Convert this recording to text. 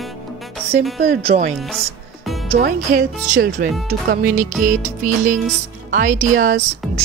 Simple drawings. Drawing helps children to communicate feelings, ideas,